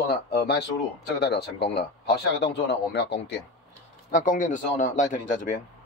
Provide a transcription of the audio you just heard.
呢，耳麦输入，这个代表成功了。好，下个动作呢，我们要供电。那供电的时候呢，Lightning 在这边。